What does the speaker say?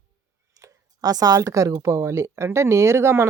ఆ సాల్ట్ కరిగిపోవాలి. అంటే నేరుగా మనం.